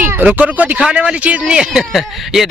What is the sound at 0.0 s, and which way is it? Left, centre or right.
Speech, right.